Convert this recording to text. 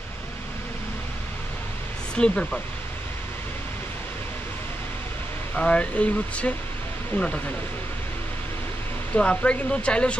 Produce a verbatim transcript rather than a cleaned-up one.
স্লিপের পার্ট, আর এই হচ্ছে ওড়নাটা থাকবে। তো আপনারা কিন্তু চাইলে।